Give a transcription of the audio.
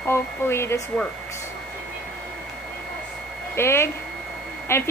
Hopefully this works. Big. And if